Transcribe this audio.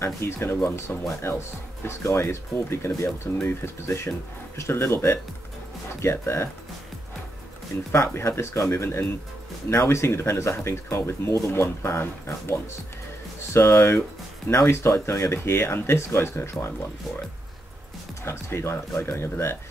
And he's going to run somewhere else. This guy is probably going to be able to move his position just a little bit to get there. In fact, we had this guy moving, and now we're seeing the defenders are having to come up with more than one plan at once. So now he started throwing over here, and this guy's going to try and run for it. That's defeated by that guy going over there.